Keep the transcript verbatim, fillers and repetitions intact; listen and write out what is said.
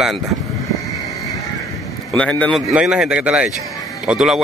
Planta. Una gente, no, no hay una gente que te la ha hecho. O tú la